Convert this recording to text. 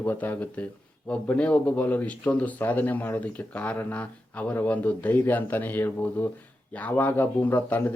ಗೊತ್ತಾಗುತ್ತೆ. ಒಬ್ಬನೇ ಒಬ್ಬ ಬೌಲರ್ ಇಷ್ಟೊಂದು ಸಾಧನೆ ಮಾಡೋದಕ್ಕೆ ಕಾರಣ ಅವರ ಒಂದು ಧೈರ್ಯ ಅಂತಲೇ ಹೇಳ್ಬೋದು. ಯಾವಾಗ ಬೂಮ್ರಾ ತಂಡದ.